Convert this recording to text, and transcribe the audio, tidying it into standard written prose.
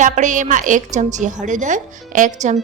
આપણે એમાં 1 ચમચી હળદર, 1 ચમચી.